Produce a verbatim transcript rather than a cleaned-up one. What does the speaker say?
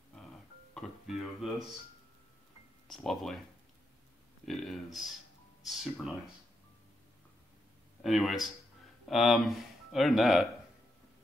Uh, quick view of this. It's lovely. It is super nice. Anyways, um, other than that,